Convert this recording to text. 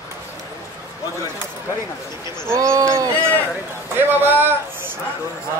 ए बाबा.